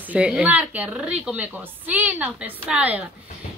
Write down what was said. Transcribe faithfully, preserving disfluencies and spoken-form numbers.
Sí. Cocinar, qué rico me cocina, usted sabe, va.